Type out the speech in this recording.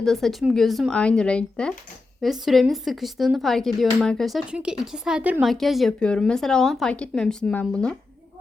Da saçım gözüm aynı renkte. Ve süremin sıkıştığını fark ediyorum arkadaşlar. Çünkü 2 saattir makyaj yapıyorum. Mesela o an fark etmemiştim ben bunu.